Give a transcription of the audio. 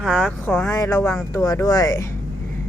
คะ ขอให้ระวังตัวด้วย